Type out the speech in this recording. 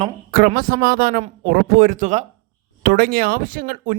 ക്രമസമാധാനം ഉറപ്പുവരുത്തുക തുടങ്ങിയ ആവശ്യങ്ങൾ.